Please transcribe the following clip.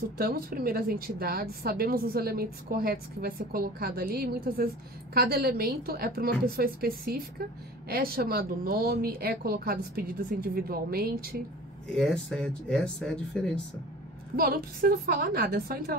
Consultamos primeiro as entidades, sabemos os elementos corretos que vai ser colocado ali, e muitas vezes cada elemento é para uma pessoa específica, é chamado o nome, é colocado os pedidos individualmente. Essa é a diferença. Bom, não precisa falar nada, é só entrar.